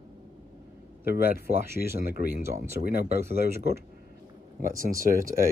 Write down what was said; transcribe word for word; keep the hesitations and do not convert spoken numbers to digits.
The red flashes and the green's on, so we know both of those are good. Let's insert a